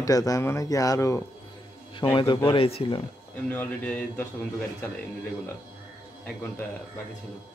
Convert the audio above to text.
তার মানে কি আরো সময় তো পরেই ছিল। এমনি অলরেডি 10টা পর্যন্ত গাড়ি চালাই এমনি রেগুলার, 1 ঘন্টা বাকি ছিল।